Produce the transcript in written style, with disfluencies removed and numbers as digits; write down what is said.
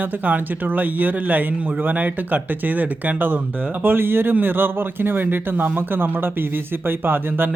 കാണിച്ചിട്ടുള്ള ഈ ഒരു ലൈൻ മുഴുവനായിട്ട് കട്ട് ചെയ്ത് എടുക്കേണ്ടതുണ്ട്. അപ്പോൾ ഈ ഒരു മിറർ വർക്കിന് വേണ്ടിയിട്ട് നമുക്ക് നമ്മുടെ PVC pipe ആദ്യം തന്നെ